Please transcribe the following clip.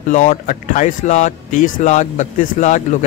Plot 28 lakh, 30 lakh, 32 lakh.